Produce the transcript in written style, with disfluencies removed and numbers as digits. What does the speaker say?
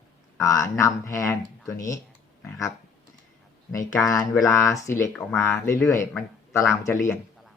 Num แทนตัวนี้นะครับ ในการเวลา select ออกมาเรื่อยๆ มันตารางมันจะเรียง